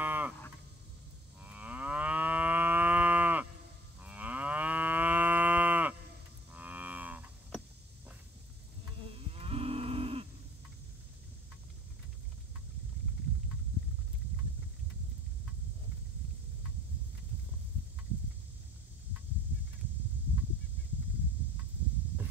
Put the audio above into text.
(no speech)